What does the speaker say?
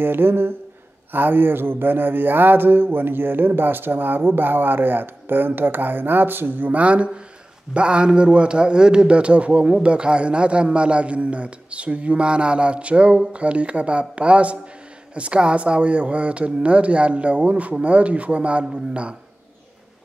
ወንጌልን አቤቱ በነቢያት ወንጌልን ባስተማሩ በሐዋርያት በእንተ ካህናት ስዩማን በአንብሮተ እድ በተሾሙ በካህናት አማላጅነት ስዩማን አላቸው። ከሊቀ ጳጳስ እስከ አጻዌ ኆኅትነት ያለውን ሹመት ይሾማሉና።